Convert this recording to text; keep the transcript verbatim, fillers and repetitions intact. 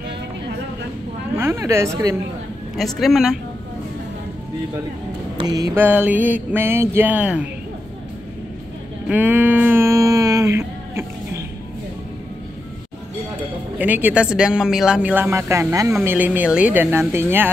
Mana ada es krim? Es krim mana? Di balik. Di balik meja. Hmm. Ini kita sedang memilah-milah makanan, memilih-milih, dan nantinya.